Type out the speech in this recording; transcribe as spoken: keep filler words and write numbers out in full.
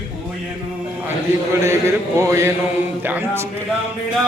పోయెను. అది కూడా ఎగిరిపోయెను.